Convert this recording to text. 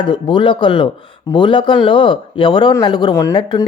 భూలోకంలో ఎవరో నలుగురు ఉన్నట్టుండి.